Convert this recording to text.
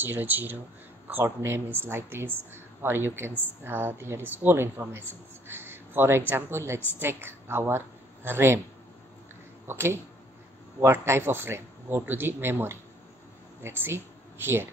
00, code name is like this, or you can there is all information. For example, let's take our RAM. Okay, what type of RAM? Go to the memory. Let's see here.